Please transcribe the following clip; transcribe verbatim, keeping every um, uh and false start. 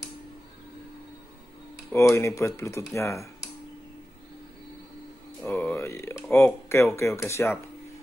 Oh, ini buat Bluetoothnya. Oh iya. Oke, oke, oke, siap.